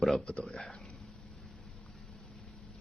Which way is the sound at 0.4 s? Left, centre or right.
Centre.